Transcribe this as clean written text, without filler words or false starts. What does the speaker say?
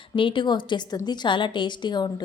నీట్గా వచ్చేస్తుంది, చాలా టేస్టీగా ఉంటుంది.